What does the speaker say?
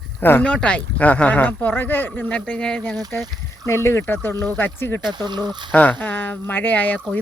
മുന്നോട്ടായി. കാരണം പുറകെ നിന്നിട്ട് ഞങ്ങൾക്ക് നെല്ല് കിട്ടത്തുള്ളൂ, കച്ചി കിട്ടത്തുള്ളൂ, മഴയായ കൊയ്ത്ത്.